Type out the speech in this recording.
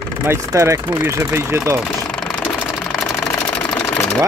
Majsterek mówi, że wyjdzie dobrze.